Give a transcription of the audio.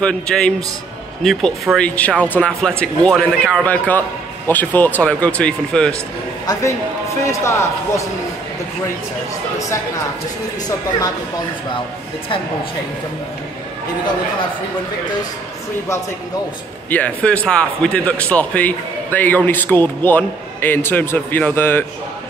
James, Newport 3, Charlton Athletic 1 in the Carabao Cup. What's your thoughts on it? We'll go to Ethan first. I think first half wasn't the greatest, but the second half, as soon as we subbed on Maggie Bondswell, the tempo changed and here we go, we come out 3-1 victors, 3 well-taken goals. Yeah, first half we did look sloppy. They only scored one in terms of, you know, the